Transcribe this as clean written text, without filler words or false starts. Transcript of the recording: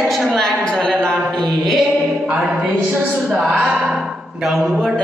डायरेक्शनला act झालेला आहे आणि टेन्शन सुद्धा डाऊनवर्ड.